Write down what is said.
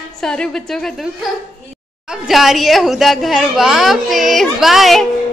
सारे बच्चों का दुख। अब जा रही है हुदा घर वापस, बाय।